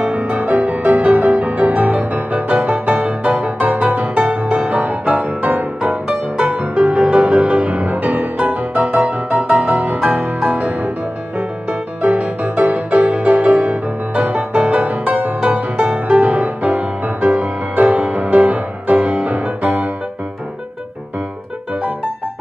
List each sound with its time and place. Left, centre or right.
0.0 s music: right
8.8 s music: right
12.0 s music: right